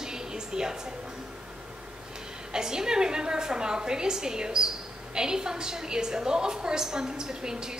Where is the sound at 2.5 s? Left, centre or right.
Centre.